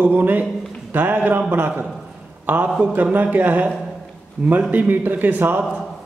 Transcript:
लोगों ने डायग्राम बनाकर आपको करना क्या है, मल्टीमीटर के साथ।